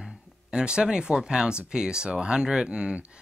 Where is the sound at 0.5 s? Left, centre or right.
Right.